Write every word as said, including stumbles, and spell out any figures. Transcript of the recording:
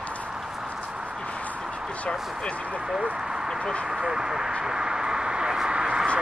You, you start, as you move forward, you're pushing forward and forward. Yeah. You start.